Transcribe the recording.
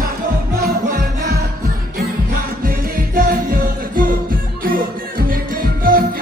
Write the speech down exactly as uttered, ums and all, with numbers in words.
너와 나 하늘을 달려가.